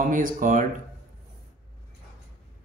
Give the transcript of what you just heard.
Is called.